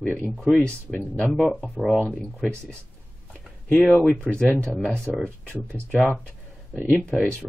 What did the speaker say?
will increase when the number of rounds increases. Here we present a method to construct an in-place